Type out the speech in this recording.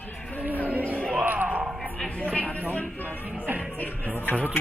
우와. 가서.